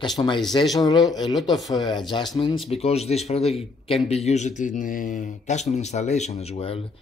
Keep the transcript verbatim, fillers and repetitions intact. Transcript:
Customization, a lot of uh, adjustments, because this product can be used in uh, custom installation as well.